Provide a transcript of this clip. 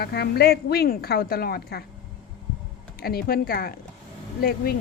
คำเลขวิ่งเข้าตลอดค่ะ อันนี้เพิ่นกะ เลขวิ่ง